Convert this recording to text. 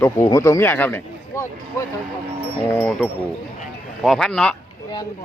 ตัวผู้หัวตัวเมียครับนี่ โอ้ตัวผู้ พอพันเนาะ